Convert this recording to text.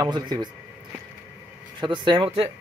Silk three piece সাথে same হচ্ছে।